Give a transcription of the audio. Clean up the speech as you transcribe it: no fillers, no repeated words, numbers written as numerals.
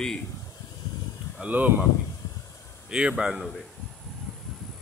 I love my people. Everybody know that.